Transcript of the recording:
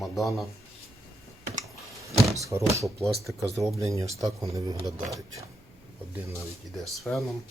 Чемодана з хорошого пластика зроблені, ось так вони виглядають. Один навіть йде з феном.